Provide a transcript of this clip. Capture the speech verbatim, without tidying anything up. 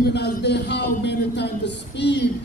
Even as they have many times the speed.